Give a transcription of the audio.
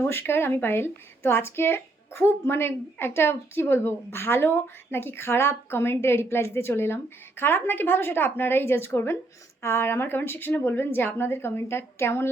নমস্কার, আমি পায়েল। তো আজকে খুব মানে একটা কি বলবো, ভালো নাকি খারাপ কমেন্টে রিপ্লাই দিতে চলে এলাম। খারাপ নাকি ভালো সেটা আপনারাই জাজ করবেন, আর আমার কমেন্ট সেকশনে বলবেন যে আপনাদের কমেন্টটা কেমন।